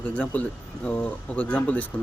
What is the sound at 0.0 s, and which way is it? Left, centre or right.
Speech, centre.